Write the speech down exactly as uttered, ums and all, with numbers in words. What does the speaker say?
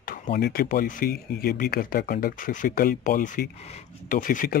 monetary policy, ये भी करता है conduct fiscal policy. तो फिस्कल।